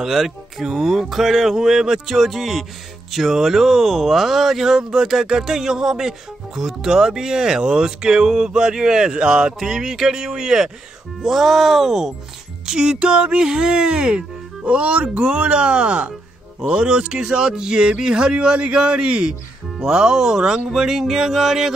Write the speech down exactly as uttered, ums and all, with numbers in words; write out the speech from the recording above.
मगर क्यों खड़े हुए बच्चों जी? चलो आज हम पता करते हैं। यहाँ पे कुत्ता भी है और उसके ऊपर जो है हाथी भी खड़ी हुई है। वाह, चीता भी है और घोड़ा, और उसके साथ ये भी हरी वाली गाड़ी। वाह, रंग बिरंगी गाड़ियाँ।